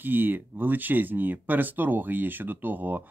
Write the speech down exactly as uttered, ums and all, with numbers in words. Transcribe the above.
Величезні перестороги є щодо того,